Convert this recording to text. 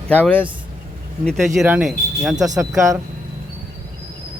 यावेळेस नितेशजी राणे यांचा सत्कार.